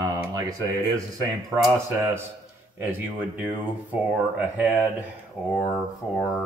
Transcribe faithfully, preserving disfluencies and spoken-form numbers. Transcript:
Um, like I say, it is the same process as you would do for a head or for